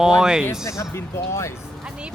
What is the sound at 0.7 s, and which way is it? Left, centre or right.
Speech, left.